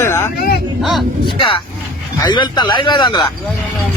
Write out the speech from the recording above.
ఇంకా 5,000 ఇస్తాను, 5,500.